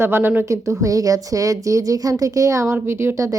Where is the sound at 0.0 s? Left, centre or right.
Right.